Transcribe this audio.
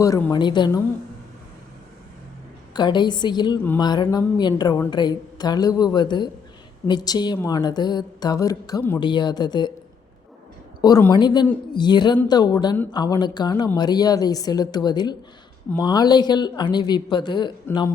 ஒவ்வொரு மனிதனும் கடைசியில் மரணம் என்ற ஒன்றை தழுவுவது நிச்சயமானது, தவிர்க்க முடியாதது. ஒரு மனிதன் இறந்தவுடன் அவனுக்கான மரியாதை செலுத்துவதில் மாலைகள் அணிவிப்பது நம்.